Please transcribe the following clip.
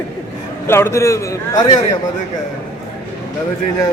അല്ല, അവിടുത്തെ ഒരു അറിയാം അറിയാം. അത് എന്താന്ന് വെച്ച് കഴിഞ്ഞാൽ.